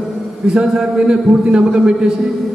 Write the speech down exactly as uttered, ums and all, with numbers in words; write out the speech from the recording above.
Vishal sir మీదనే పూర్తి నమ్మకం పెట్టేసి.